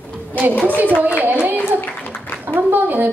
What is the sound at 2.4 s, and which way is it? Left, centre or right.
Speech, right.